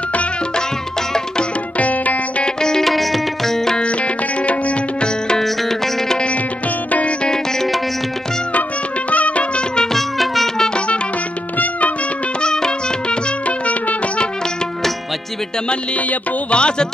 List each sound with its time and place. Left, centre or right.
1.8 s music: left
2.4 s music: centre
2.8 s music: centre
3.5 s music: centre
3.8 s music: left
5.4 s music: centre
6.9 s music: left
9.1 s music: left
9.9 s music: centre
11.5 s music: left
12.4 s music: centre
13.5 s music: left
16.4 s music: left